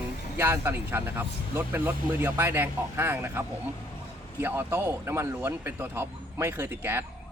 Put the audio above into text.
ย่านตลิ่งชันนะครับ รถเป็นรถมือเดียวป้ายแดงออกห้างนะครับผม เกียร์ออโต้น้ำมันล้วนเป็นตัวท็อปไม่เคยติดแก๊ส